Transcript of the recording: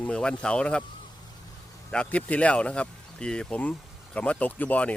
เมื่อวันเสาร์นะครับ จากทริปที่แล้วนะครับ ที่ผมก็มาตกอยู่บ่อนี่